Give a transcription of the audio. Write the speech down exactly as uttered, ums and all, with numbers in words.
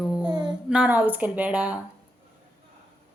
నాన్న ఆఫీస్కి వెళ్ళిపోయాడా?